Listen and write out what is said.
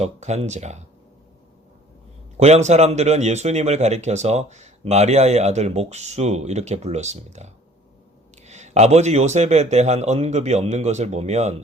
대적한지라. 고향 사람들은 예수님을 가리켜서 마리아의 아들 목수 이렇게 불렀습니다. 아버지 요셉에 대한 언급이 없는 것을 보면